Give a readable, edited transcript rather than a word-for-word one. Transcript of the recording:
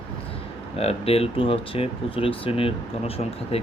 আর del two হচ্ছে প্রাচুরিক শ্রেণীর গণসংখ্যা থেকে।